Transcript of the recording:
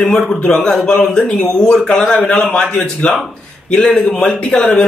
Remote கொடுத்துருவாங்க. அது போல வந்து நீங்கள் ஒவ்வொரு கலராக வேணாலும் மாற்றி வச்சுக்கலாம். இல்லை எனக்கு மல்டி கலர் வேணும்.